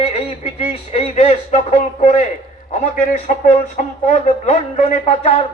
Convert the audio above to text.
এই ব্রিটিশ এই দেশ দখল করে আমাদের সকল সম্পদ লন্ডনে পাচার।